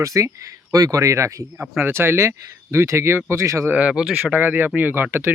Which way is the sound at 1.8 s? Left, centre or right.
Right.